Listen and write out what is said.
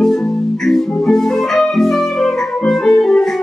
(no speech)